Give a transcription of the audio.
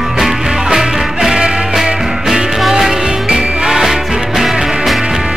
Before you want to learn.